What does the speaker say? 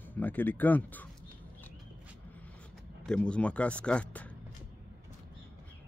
Naquele canto temos uma cascata.